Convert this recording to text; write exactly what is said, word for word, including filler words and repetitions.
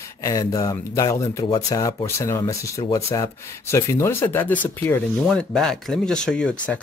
and um, dial them through WhatsApp or send them a message through WhatsApp. So if you notice that that disappeared and you want it back, let me just show you exactly.